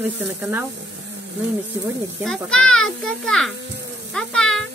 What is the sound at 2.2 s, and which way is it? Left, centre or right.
A child's voice, centre.